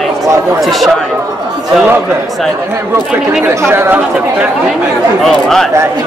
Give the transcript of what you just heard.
To shine. So I love that. Excited. Hey, real quick, can I get a shout out to Fat Geek Magazine? Oh, a lot.